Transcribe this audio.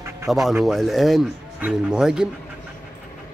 طبعا هو قلقان من المهاجم.